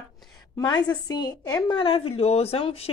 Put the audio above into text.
Mas, assim, é maravilhoso, é um cheiro.